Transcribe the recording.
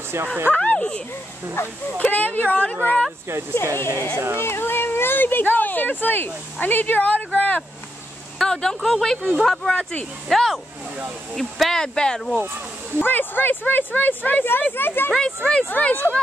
Hi! Can I have your autograph? This guy just kind of hangs out. We're really big No, seriously. I need your autograph. No, don't go away from paparazzi. No! You bad, bad wolf. Race, race, race, race, race, race, race, race, race, race. Come on.